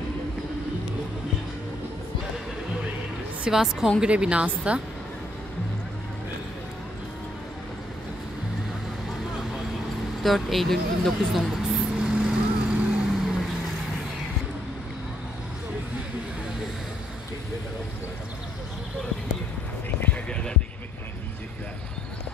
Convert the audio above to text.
Sivas Kongre Binası. 4 Eylül 1919.